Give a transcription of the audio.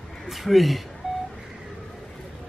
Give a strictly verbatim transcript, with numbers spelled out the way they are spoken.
Three.